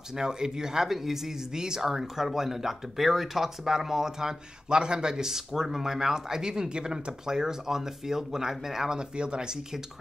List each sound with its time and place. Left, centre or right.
0.1 s a man's voice: right
1.5 s a man's voice: right
4.6 s a man's voice: right; by 8.9 s centre
8.9 s speech: right